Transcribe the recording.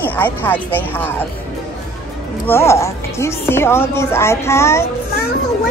The iPads they have. Look, do you see all of these iPads?